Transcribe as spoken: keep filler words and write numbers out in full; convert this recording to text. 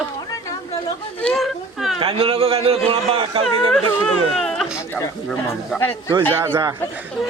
কান্দো না গো, কান্দো না, তোমার আব্বা কালকে যাবে দেখতে তোমার। তুই যা যা।